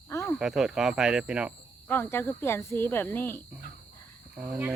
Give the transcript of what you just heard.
เอ้า ขอโทษขออภัยด้วยพี่น้อง กล่องเจ้าคือเปลี่ยนสีแบบนี้ เอามัน